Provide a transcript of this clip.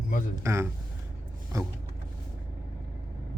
맞아요. 어. 아이고.